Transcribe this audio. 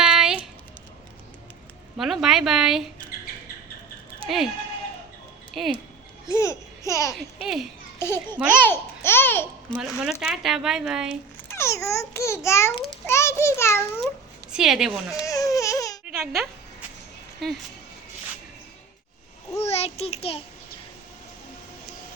By বলো, bye bye. এই এ এ বলো বলো বলো, tata, bye bye. ছিঁড়ে দেবো না। ডাক দা। হ্যাঁ।